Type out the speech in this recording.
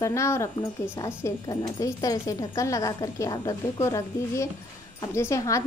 करना और अपनों के साथ शेयर करना। तो इस तरह से ढक्कन लगा करके आप डब्बे को रख दीजिए। अब जैसे हाथ